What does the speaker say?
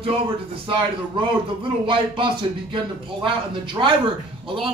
Over to the side of the road, the little white bus had begun to pull out, and the driver, along